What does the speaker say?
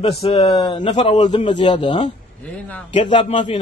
بس نفر أول ذمه زيادة ها؟ اي نعم. كذاب ما في.